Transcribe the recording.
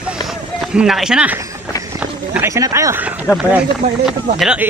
Nakaisa na. Nakaisa na tayo. Ilan ba yan? Dalawa.